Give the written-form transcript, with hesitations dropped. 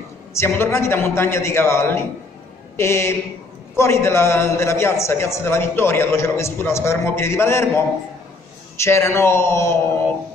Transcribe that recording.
Siamo tornati da Montagna dei Cavalli e fuori della piazza, Piazza della Vittoria, dove c'è la questura, la squadra mobile di Palermo, c'erano